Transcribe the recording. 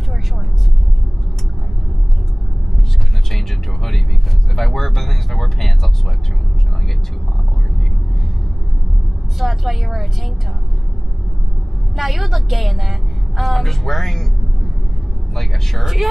To wear shorts. I just couldn't have changed into a hoodie because if I wear, but the thing is, if I wear pants, I'll sweat too much and I'll get too hot already. So that's why you wear a tank top. Now you would look gay in that. I'm just wearing like a shirt. You